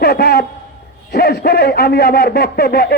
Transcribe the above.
কথা শেষ করে আমি আমার বক্তব্য।